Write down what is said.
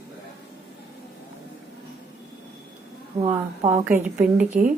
పావు కేజీ పిండికి.